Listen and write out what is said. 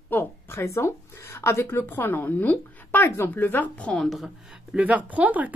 Au présent avec le pronom nous. Par exemple, le verbe prendre. Le verbe prendre.